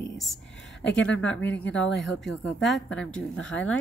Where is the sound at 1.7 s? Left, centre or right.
Left.